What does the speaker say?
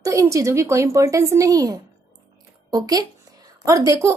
तो इन चीजों की कोई इंपॉर्टेंस नहीं है। ओके, और देखो।